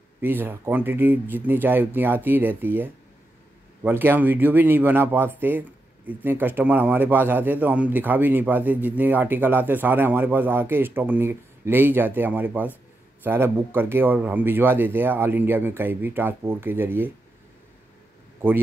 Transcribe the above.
Piece quantity जितनी चाहे उतनी आती ही रहती है। बल्कि हम वीडियो भी नहीं बना पाते, इतने कस्टमर हमारे पास आते तो हम दिखा भी नहीं पाते। जितने आर्टिकल आते सारे हमारे पास आके स्टॉक ले ही जाते हैं हमारे पास, सारा बुक करके और हम भिजवा देते हैं ऑल इंडिया में कहीं भी ट्रांसपोर्ट के ज़रिए। कोरियर।